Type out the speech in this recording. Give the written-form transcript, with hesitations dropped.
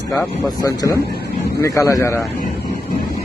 का पथ संचलन निकाला जा रहा है।